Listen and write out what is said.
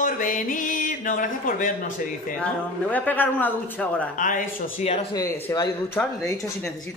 Venir. No, gracias por vernos, se dice, ¿no? Claro, me voy a pegar una ducha ahora. Ah, eso sí, ahora se va a duchar. Le he dicho si necesita.